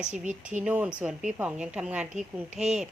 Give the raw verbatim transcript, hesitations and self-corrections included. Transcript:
ชีวิตที่โน่น ส่วนพี่ผ่องยังทำงานที่กรุงเทพ